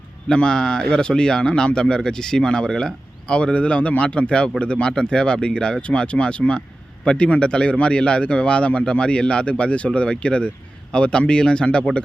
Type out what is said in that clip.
நம்ம இவரை சொல்லி ஆகணும், நாம் தமிழர் கட்சி சீமான் அவர்களை. அவர் இதில் வந்து மாற்றம் தேவைப்படுது, மாற்றம் தேவை அப்படிங்கிறாங்க. சும்மா சும்மா சும்மா பட்டிமன்ற தலைவர் மாதிரி எல்லா இதுக்கும் விவாதம் பண்ணுற மாதிரி எல்லாத்துக்கும் பதில் சொல்கிறத வைக்கிறது. அவர் தம்பிகள்லாம் சண்டை போட்டு.